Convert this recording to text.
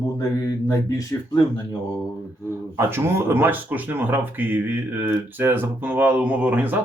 Був найбільший вплив на нього. А чому матч з Корчним грав в Києві? Це запропонували умови організатори?